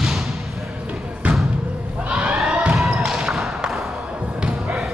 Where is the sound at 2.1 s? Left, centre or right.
Centre.